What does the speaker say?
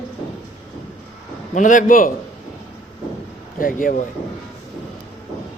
মনে থাকবো? যা গিয়ে বয়।